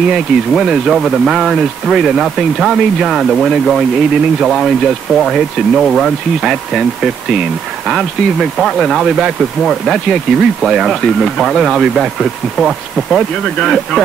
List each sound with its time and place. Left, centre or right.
0.0 s speech: centre
6.4 s speech: centre
8.4 s speech: centre
9.0 s speech: centre
9.6 s speech: centre